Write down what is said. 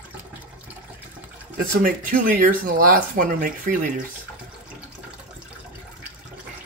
This will make 2 liters, and the last one will make 3 liters.